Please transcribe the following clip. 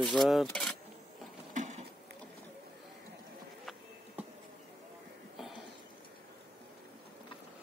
Sir.